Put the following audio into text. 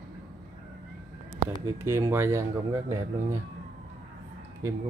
Rồi cái kim hoa văn cũng rất đẹp luôn nha. Kim của.